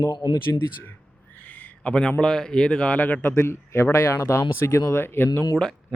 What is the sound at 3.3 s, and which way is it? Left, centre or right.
Speech, left.